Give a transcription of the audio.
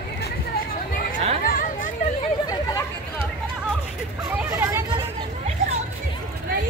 ہیں؟